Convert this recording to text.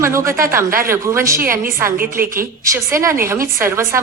मनोगतात आमदार रघुवंशी यांनी सांगितले की, शिवसेना नेहमीच.